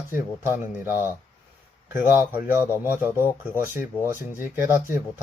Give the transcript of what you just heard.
못하느니라. 그가 걸려 넘어져도 그것이 무엇인지 깨닫지.